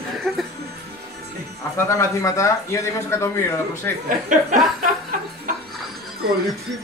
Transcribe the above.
Αυτά τα μαθήματα γίνονται μέσα στο εκατομμύριο, να προσέχετε.